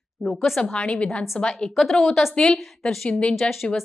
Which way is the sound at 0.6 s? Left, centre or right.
Left.